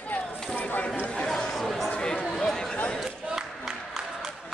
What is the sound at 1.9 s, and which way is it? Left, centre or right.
Chatter, left.